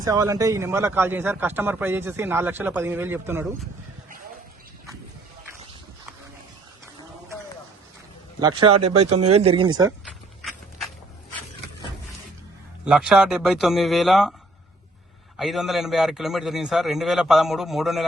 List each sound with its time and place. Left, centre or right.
0.0 s speech: centre
8.4 s speech: centre
8.8 s speech: right
9.3 s speech: centre
12.8 s a man's voice: centre
15.4 s a man's voice: centre